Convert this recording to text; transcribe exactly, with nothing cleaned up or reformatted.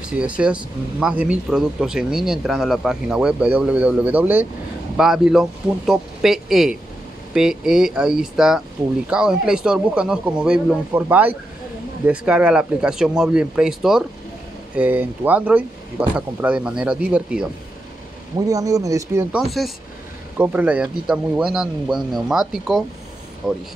Si deseas más de mil productos en línea, entrando a la página web doble u doble u doble u punto babylon punto p e. P E, ahí está publicado en Play Store. Búscanos como Babylon Sport Bike. Descarga la aplicación móvil en Play Store, eh, en tu Android, y vas a comprar de manera divertida. Muy bien, amigos, me despido entonces. Compre la llantita muy buena, un buen neumático original.